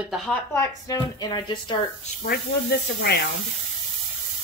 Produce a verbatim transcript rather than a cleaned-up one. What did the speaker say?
With the hot Blackstone, and I just start sprinkling this around.